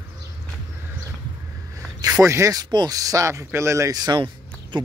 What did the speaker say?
Que foi responsável pela eleição do